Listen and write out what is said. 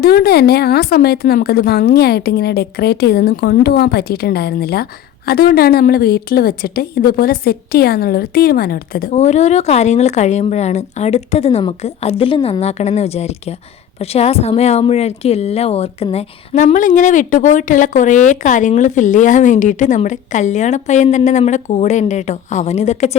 അതുകൊണ്ട് തന്നെ ആ സമയത്ത് നമുക്കത് ഭംഗിയായിട്ട് ഇങ്ങനെ ഡെക്കറേറ്റ് ചെയ്തൊന്നും കൊണ്ടുപോകാൻ പറ്റിയിട്ടുണ്ടായിരുന്നില്ല. അതുകൊണ്ടാണ് നമ്മൾ വീട്ടിൽ വെച്ചിട്ട് ഇതുപോലെ സെറ്റ് ചെയ്യാന്നുള്ളൊരു തീരുമാനമെടുത്തത്. ഓരോരോ കാര്യങ്ങൾ കഴിയുമ്പോഴാണ് അടുത്തത് നമുക്ക് അതിലും നന്നാക്കണമെന്ന് വിചാരിക്കുക. പക്ഷേ ആ സമയമാകുമ്പോഴായിരിക്കും എല്ലാം ഓർക്കുന്നത്. നമ്മളിങ്ങനെ വിട്ടുപോയിട്ടുള്ള കുറേ കാര്യങ്ങൾ ഫില്ല് ചെയ്യാൻ വേണ്ടിയിട്ട് നമ്മുടെ കല്യാണ പയ്യൻ തന്നെ നമ്മുടെ കൂടെ ഉണ്ട് കേട്ടോ. അവനിതൊക്കെ.